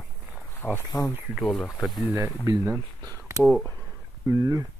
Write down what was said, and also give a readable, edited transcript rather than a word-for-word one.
Aslan sütü olarak da bilinen o ünlü.